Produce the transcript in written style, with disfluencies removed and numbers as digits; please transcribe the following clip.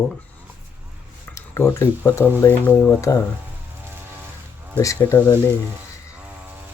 Total 21 line ಇವತ್ತು brush ಕಟರಲ್ಲಿ.